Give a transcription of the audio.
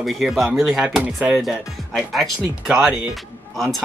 Over here, but I'm really happy and excited that I actually got it on time.